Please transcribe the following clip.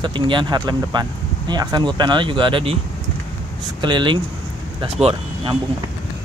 Ketinggian headlamp depan. Ini aksen wood panelnya juga ada di sekeliling dashboard, nyambung.